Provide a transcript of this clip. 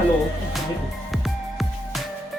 Hello.